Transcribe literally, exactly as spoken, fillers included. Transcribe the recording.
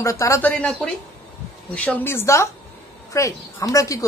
আমরা তাড়াতাড়ি না করি, we shall miss the train. আমরা কি?